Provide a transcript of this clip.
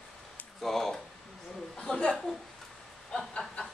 So. Oh, no.